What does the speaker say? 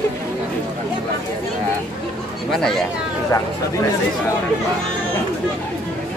Orang lagi ada gimana ya? Kurang.